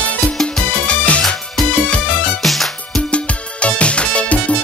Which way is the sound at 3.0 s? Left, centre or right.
Left.